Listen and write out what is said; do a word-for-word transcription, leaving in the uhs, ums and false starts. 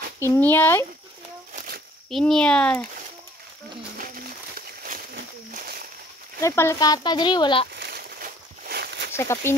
Pinya ay. Pinya. May palkata diri wala. Sa kapin.